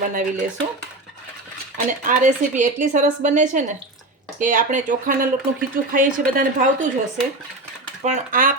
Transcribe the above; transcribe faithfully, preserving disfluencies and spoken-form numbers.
બનાવી લેશું. અને આ રેસીપી એટલી સરસ બને છે ને કે આપણે ચોખાના લોટનું ખીચું ખાઈએ છીએ, બધાને ભાવતું જ હશે, પણ આ.